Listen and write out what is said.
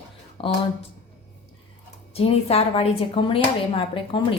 ઝીણી સારવાળી જે ખમણી આવે એમાં આપણે ખમણી.